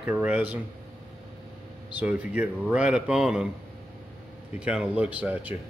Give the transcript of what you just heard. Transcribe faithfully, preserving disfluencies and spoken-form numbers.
Resin. So if you get right up on him, he kind of looks at you.